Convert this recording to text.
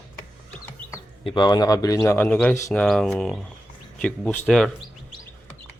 Di pa ako nakabili ng ano guys, ng chick booster.